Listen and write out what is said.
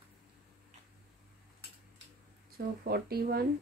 So 41.